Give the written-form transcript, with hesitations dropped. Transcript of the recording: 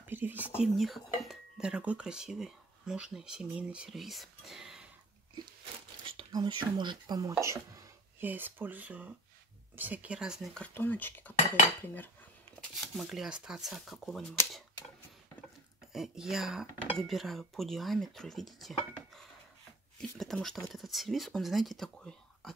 Перевести в них дорогой, красивый, нужный семейный сервиз. Что нам еще может помочь? Я использую всякие разные картоночки, которые, например, могли остаться от какого-нибудь. Я выбираю по диаметру, видите? Потому что вот этот сервиз, он, знаете, такой от